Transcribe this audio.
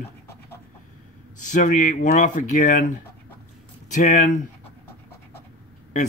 78, one off again. 10. And